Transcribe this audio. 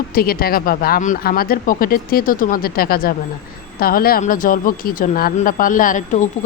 থেকে টাকা পাবে, আমাদের পকেটের থেকে তো তোমাদের টাকা যাবে না। তাহলে আমরা জ্বলবো কী জন্য? আমরা পারলে আরেকটু উপকার।